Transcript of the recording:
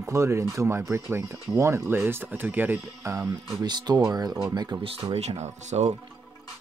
Included into my Bricklink wanted list to get it restored or make a restoration of. So.